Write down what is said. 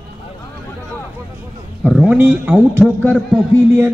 रोनी out होकर pavilion.